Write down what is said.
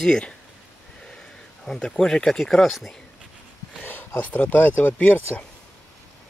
Зверь. Он такой же, как и красный. Острота этого перца.